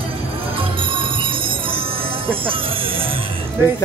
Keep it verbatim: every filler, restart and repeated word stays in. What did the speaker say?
Bekle.